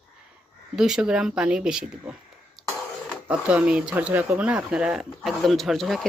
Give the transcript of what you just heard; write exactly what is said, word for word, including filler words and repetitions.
দুইশো গ্রাম পানি বেশি দিব। অত আমি ঝরঝরা করবো না, আপনারা একদম ঝরঝরা।